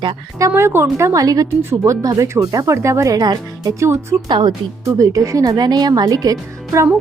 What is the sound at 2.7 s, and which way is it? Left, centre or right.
Speech, right.